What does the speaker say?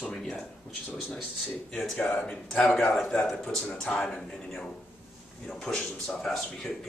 Swimming yet, which is always nice to see. Yeah, it's got. I mean, to have a guy like that that puts in the time and pushes himself has to be good.